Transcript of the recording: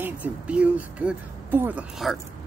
Dancing feels good for the heart.